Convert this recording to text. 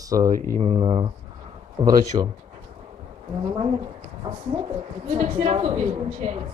Именно врачом. Но на момент осмотра Ну, это ксерокопия получается.